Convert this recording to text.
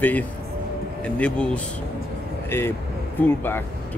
Faith enables a pullback.